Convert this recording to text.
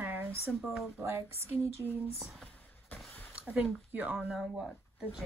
Simple black skinny jeans. I think you all know what the